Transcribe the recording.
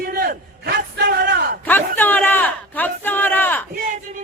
각성하라! 각성하라! 각성하라! 피해 주민.